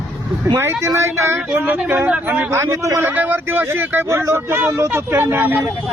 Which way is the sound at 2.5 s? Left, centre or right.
Right.